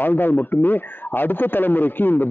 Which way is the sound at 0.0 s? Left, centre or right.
Left.